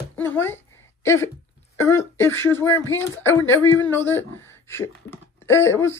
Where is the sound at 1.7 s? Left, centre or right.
Centre.